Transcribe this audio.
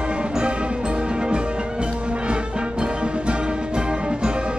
(no speech)